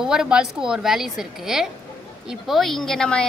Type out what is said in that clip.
ஒவ்வொரு பால்ஸ்க்கும் ஒவ்வொரு வேல்யூஸ் இருக்குது. இப்போது இங்கே நம்ம